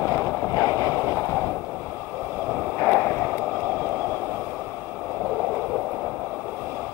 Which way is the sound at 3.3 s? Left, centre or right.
Right.